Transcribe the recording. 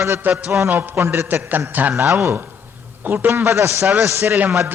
ತತ್ವವನ್ನು ಒಪ್ಕೊಂಡಿರ್ತಕ್ಕಂಥ ನಾವು ಕುಟುಂಬದ ಸದಸ್ಯರಲ್ಲಿ ಮೊದಲು.